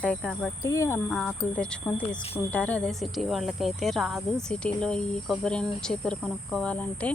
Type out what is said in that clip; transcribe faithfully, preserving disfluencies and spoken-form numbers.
కాబట్టి ఆకులు తెచ్చుకొని తీసుకుంటారు. అదే సిటీ వాళ్ళకైతే రాదు. సిటీలో ఈ కొబ్బరి చీపురు కొనుక్కోవాలంటే.